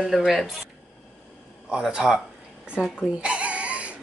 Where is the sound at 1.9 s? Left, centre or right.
Centre.